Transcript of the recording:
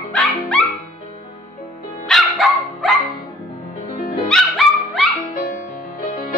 (no speech)